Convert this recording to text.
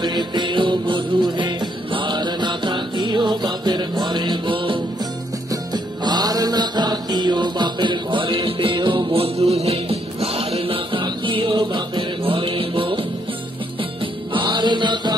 ও বধূ হে, আর না থাকিও বাপের ঘরে গো, আর না থাকিও বাপের ঘরে ও বধূ হে, আর না থাকিও বাপের ঘরে গো, আর না।